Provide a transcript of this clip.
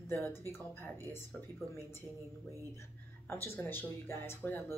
The difficult part is for people maintaining weight. I'm just gonna show you guys what I look.